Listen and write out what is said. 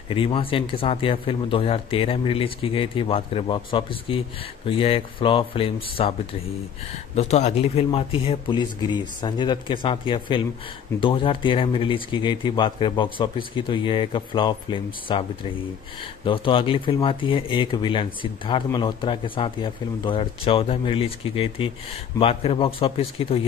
रीमा सेन के साथ यह फिल्म 2013 में रिलीज की गई थी। बात करें बॉक्स ऑफिस की तो यह एक फ्लॉप फिल्म साबित रही। दोस्तों अगली फिल्म आती है पुलिस गिरी। संजय दत्त के साथ यह फिल्म 2013 में रिलीज की गई थी। बात करें बॉक्स ऑफिस की तो यह एक फ्लॉप फिल्म साबित रही। दोस्तों अगली फिल्म आती है एक विलन। सिद्धार्थ मल्होत्रा के साथ यह फिल्म 2014 में रिलीज की गई थी। बात करें बॉक्स ऑफिस की तो।